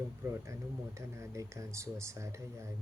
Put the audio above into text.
งโปรดอนุโมทนาในการสวดสาธยาย